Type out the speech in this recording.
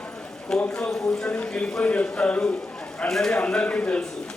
కోర్టులో కూర్చొని తీర్పులు చెప్తారు అన్నది అందరికీ తెలుసు.